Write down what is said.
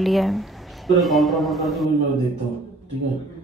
लिया है। Counter offer कर दो, मैं देखता हूँ, ठीक है।